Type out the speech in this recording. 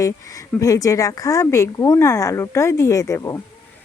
ভেজে রাখা বেগুন আর আলুটা দিয়ে দেব।